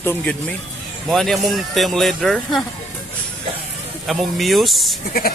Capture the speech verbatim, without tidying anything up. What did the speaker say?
Gutom gyud mi. Mo ani among team leader. Among muse.